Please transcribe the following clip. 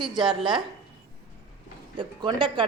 ஜாரில் இந்த கொண்டைக்கடலை.